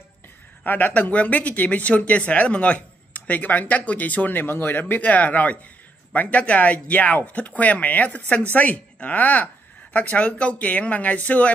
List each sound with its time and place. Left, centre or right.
0.7 s speech: left